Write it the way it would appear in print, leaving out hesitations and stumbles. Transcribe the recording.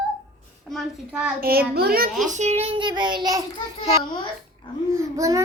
Tamam, sütü al. Bunu pişirince böyle Sütü. Bunu.